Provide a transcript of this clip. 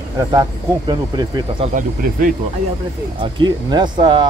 Ela está acompanhando o prefeito, a sala do prefeito. Aí é o prefeito. Aqui nessa